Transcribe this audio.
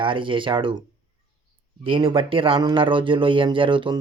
జారీ చేశాడు. దీన్ని బట్టి రానున్న రోజుల్లో ఏం జరుగుతుందో.